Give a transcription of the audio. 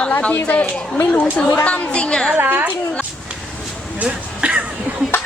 แล้วพี่ก็ไม่รู้ซื้อไม่ได้ ตามจริงอ่ะ จริงๆ